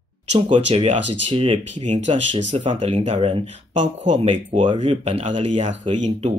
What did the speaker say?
中国9月27日批评钻石四方的领导人，包括美国、日本、澳大利亚和印度。